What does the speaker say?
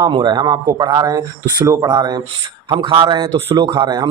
हो रहा है। हम आपको पढ़ा रहे हैं तो स्लो पढ़ा रहे हैं, हम खा रहे हैं तो स्लो खा रहे हैं, हम।